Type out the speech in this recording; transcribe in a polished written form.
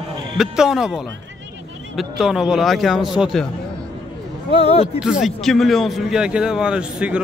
Bitta ona bola. Bitta ona bola akamiz sotyapti. 32 million so'mga akalar mana shu sigir.